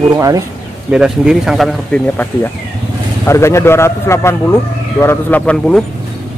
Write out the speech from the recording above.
Burung anis beda sendiri sangkarnya seperti ini ya pasti ya. Harganya 280, 280.